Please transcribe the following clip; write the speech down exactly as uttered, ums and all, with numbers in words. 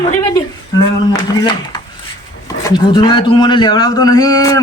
લે મને મોજડી લે. ગોધરો તું મને લેવડાવતો નહીં.